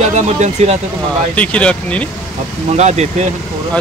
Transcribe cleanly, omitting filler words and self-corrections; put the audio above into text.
ज़्यादा इमरजेंसी रहता है तो मंगा तीखी रखनी नहीं। अब मंगा देते हैं।